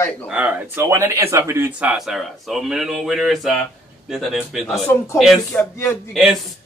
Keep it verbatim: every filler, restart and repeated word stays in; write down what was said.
Right now. Alright, so one of the S have to do with sorcerer. So I don't know where the rest are. Letter them spell out. Some complicated. Yeah, S.